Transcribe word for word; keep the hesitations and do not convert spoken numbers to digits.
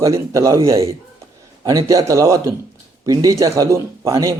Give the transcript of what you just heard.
कालीन तलावही आहेत आणि त्या तलावातून पिंडीच्या खालून पाणी.